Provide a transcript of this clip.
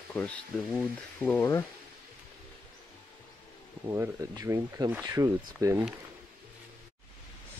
Of course, the wood floor. What a dream come true it's been.